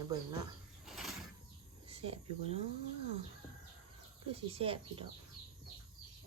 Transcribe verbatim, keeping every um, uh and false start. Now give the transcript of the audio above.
เบิ่งเนาะ แซ่บอยู่บ่เนาะ คือสิแซ่บอยู่ดอก